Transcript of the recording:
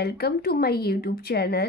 Welcome to my YouTube channel.